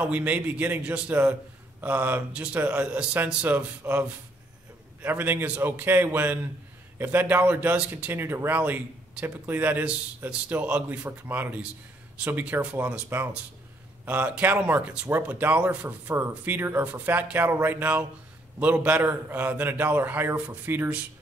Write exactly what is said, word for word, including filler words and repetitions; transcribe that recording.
We may be getting just a uh, just a, a sense of, of everything is okay when if that dollar does continue to rally, typically that is that's still ugly for commodities. So be careful on this bounce. Uh, cattle markets, we're up a dollar for, for feeder or for fat cattle right now. A little better uh, than a dollar higher for feeders.